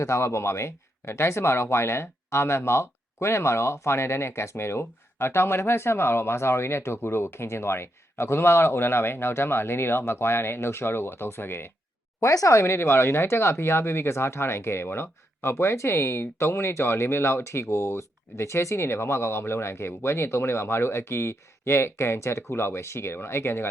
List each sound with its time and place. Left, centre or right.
0.0 s speech: left
12.2 s speech: left
12.5 s speech: left